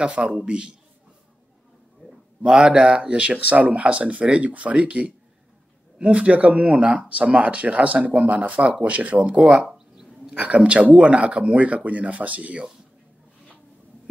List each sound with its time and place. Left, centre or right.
0.0 s speech: right
2.4 s speech: centre
9.7 s a sound: centre
10.3 s speech: right